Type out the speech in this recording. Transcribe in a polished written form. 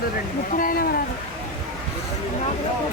30 ரூபாயில வராது.